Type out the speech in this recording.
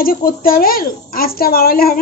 করতে হবে, আঁচটা বাড়ালে হবে।